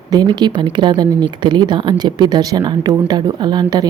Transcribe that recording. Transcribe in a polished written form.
దేనికి పనికిరాదని నీకు తెలియదా అని చెప్పి దర్శన్ అంటూ ఉంటాడు. అలా అంటారు.